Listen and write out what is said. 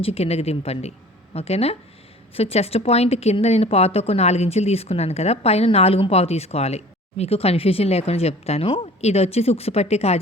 కొంచెం కిందకి దింపండి. ఓకేనా? So chest point కింద నేను పాతకు 4 ఇంచులు తీసుకున్నాను కదా, పైన 4.25 తీసుకోవాలి. మీకు కన్ఫ్యూజన్ లేకుండా చెప్తాను. ఇది వచ్చేసి ఉక్సు పట్టి.